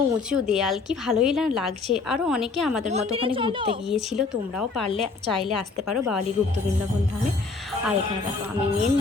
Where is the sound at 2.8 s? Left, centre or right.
Right.